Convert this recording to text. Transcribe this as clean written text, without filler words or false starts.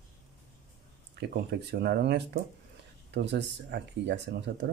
Que confeccionaron esto. Entonces aquí ya se nos atoró.